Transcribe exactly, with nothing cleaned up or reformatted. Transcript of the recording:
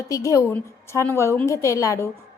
ती घेऊन छान वळून घेते लाडू.